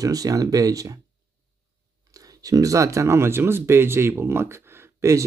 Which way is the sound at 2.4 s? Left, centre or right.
Right.